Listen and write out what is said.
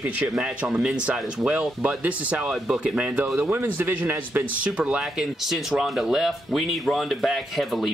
Championship match on the men's side as well, but this is how I book it, man. Though the women's division has been super lacking since Ronda left. We need Ronda back heavily,